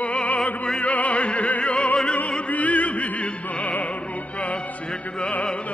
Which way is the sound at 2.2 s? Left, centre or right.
Left.